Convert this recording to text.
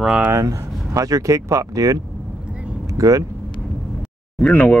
Ron. How's your cake pop, dude? Good? We don't know where